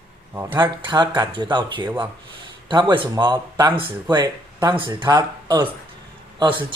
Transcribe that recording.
哦，他感觉到绝望。他为什么当时他29。